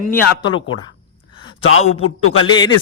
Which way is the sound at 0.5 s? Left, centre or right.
Centre.